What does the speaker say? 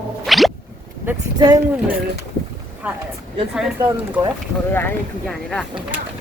나 진짜 행운을 다 연습했던 거야? 아니, 그게 아니라.